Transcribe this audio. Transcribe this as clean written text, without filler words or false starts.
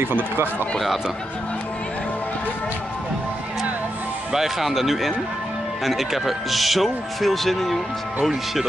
Een van de prachtapparaten. Wij gaan daar nu in. En ik heb er zoveel zin in, jongens. Holy shit.